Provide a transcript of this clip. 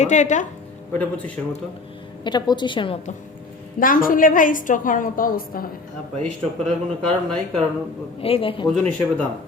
এটা এটা ওটা 25-এর মতো। এটা 25-এর মতো। দাম শুনলে ভাই স্ট্রোক হওয়ার মতো অবস্থা হয়। আপা, স্টক করার কোনো কারণ নাই, কারণ এই দেখেন ওজন হিসেবে দাম।